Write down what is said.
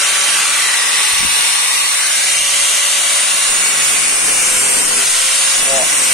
Ó.